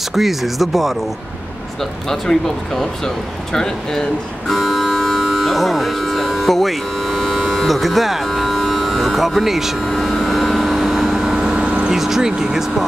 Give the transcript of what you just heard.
Squeezes the bottle. It's not too many bubbles come up, so turn it and no carbonation sound. But wait, look at that. No carbonation. He's drinking his bottle.